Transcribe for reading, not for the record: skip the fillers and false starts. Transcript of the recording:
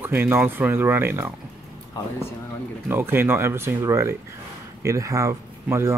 Okay, now the phone is ready now. 好了就行了，然后你给它。 Okay, now everything is ready. It have multi.